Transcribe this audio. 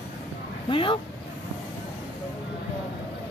Máu.